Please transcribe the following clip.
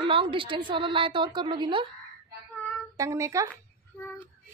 Long distance वाला लाए तो और कर लोगी ना टंगने का?